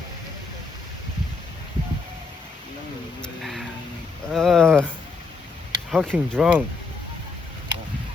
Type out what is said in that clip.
Fucking drunk.